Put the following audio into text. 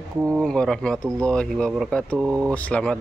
Assalamualaikum warahmatullahi wabarakatuh. Selamat